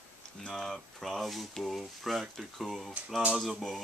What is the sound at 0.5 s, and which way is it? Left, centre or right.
Speech, centre.